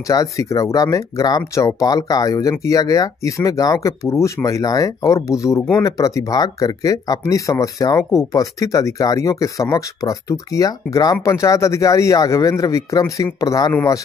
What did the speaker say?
पंचायत सिकरौरा में ग्राम चौपाल का आयोजन किया गया। इसमें गांव के पुरुष, महिलाएं और बुजुर्गों ने प्रतिभाग करके अपनी समस्याओं को उपस्थित अधिकारियों के समक्ष प्रस्तुत किया। ग्राम पंचायत अधिकारी राघवेंद्र विक्रम सिंह, प्रधान उमा।